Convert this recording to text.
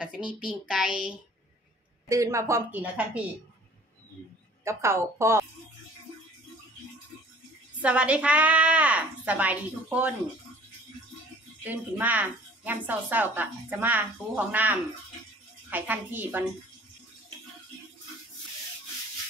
ก็จะมีปิ้งไก่ ตื่นมาพร้อมกินแล้วท่านพี่ กับข้าวพร้อม สวัสดีค่ะ สบายดีทุกคน ตื่นขึ้นมายามเช้าๆ ก็จะมาถูห้องน้ำให้ท่านพี่ก่อน